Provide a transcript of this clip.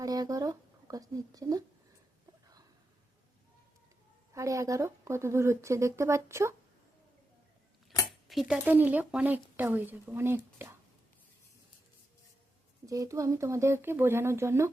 11.5, focus নিচ্ছে না, 11.5 কত দূর হচ্ছে দেখতে পাচ্ছ? ফিতাতে নিলে অনেকটা হয়ে যাবে, অনেকটা। যেহেতু আমি তোমাদেরকে বোঝানোর জন্য।